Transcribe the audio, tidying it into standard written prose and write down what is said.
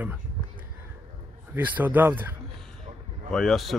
Vi ste odavde? Pa ja sam.